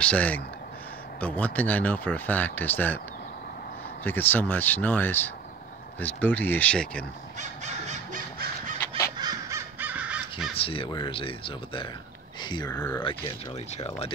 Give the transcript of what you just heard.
Saying. But one thing I know for a fact is that if it gets so much noise, his booty is shaking. Can't see it. Where is he? He's over there. He or her, I can't really tell. I